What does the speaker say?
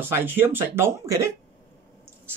សៃឈាមសាច់ដុំគេទេ។